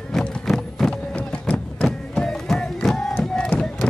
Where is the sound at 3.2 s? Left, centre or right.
Centre.